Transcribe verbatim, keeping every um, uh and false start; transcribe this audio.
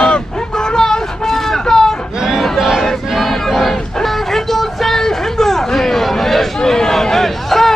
Hindu lives matter. Save Hindu, save Hindu.